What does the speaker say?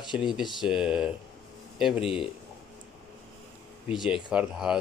Actually, this every VGA card has.